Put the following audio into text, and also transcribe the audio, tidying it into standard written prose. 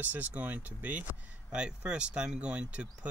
This is going to be, right, first I'm going to put